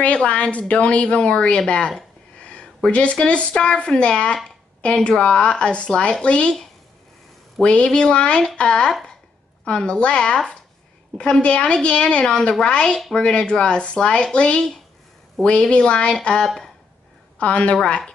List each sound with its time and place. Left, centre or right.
0.0 s a woman's voice: left
7.6 s a woman's voice: centre
17.4 s a woman's voice: left